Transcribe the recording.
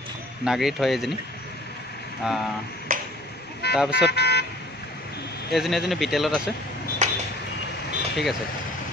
নাগৰিত হয় এজনী। তাৰপিছত এজনী বিটেলত আছে, ঠিক আছে।